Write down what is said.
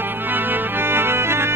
(no speech)